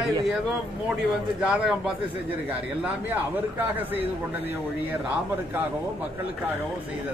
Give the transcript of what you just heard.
இது ஏதோ மோடி வந்து ஜாதகம் பார்த்து செஞ்சிருக்காரு. எல்லாமே அவருக்காக செய்து கொண்டதே ஒழிய ராமருக்காகவோ மக்களுக்காகவோ செய்தது.